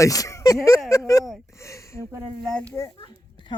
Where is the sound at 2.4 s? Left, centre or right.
Centre.